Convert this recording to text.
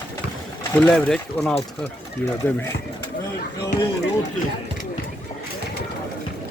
Bu levrek 16 lira demiş.